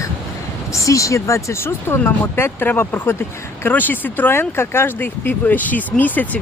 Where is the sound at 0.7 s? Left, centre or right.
Left.